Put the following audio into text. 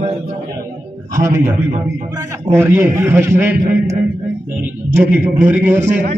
हाँ भैया, और ये फर्स्ट रेड जो कि डोरी की ओर से।